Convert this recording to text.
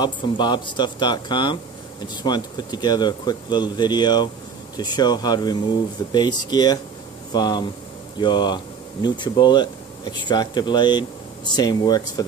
Bob from bobstuff.com. I just wanted to put together a quick little video to show how to remove the base gear from your NutriBullet extractor blade. Same works for